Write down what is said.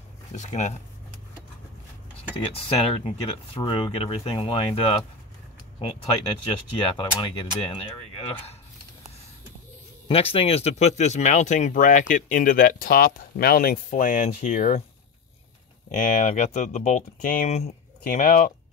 Just gonna get centered and get it through, get everything lined up. Won't tighten it just yet, but I want to get it in. There we go. Next thing is to put this mounting bracket into that top mounting flange here. And I've got the bolt that came out.